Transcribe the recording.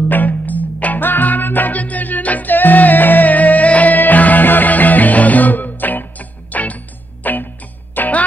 I'm in no condition to stay. I'm in no condition to go.